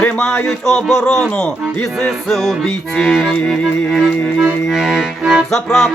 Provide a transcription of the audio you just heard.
Тримають оборону і ЗСУ бійці. За прапор.